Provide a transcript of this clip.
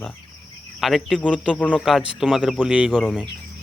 আরেকটি গুরুত্বপূর্ণ কাজ তোমাদের বলি এই গরমে।